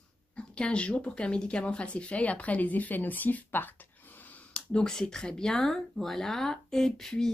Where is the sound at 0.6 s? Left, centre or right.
Left.